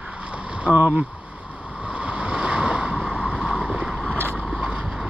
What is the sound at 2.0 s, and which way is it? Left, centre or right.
Boat, right.